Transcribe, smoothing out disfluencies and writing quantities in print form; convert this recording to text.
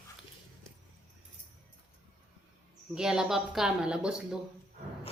गेला बाप कामाला, बसलो.